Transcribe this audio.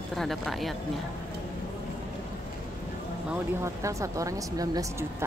Terhadap rakyatnya. Mau di hotel satu orangnya 19 juta.